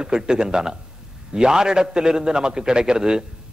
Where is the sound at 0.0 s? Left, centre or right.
Centre.